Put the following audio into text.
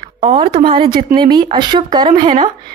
और तुम्हारे जितने भी अशुभ कर्म है ना,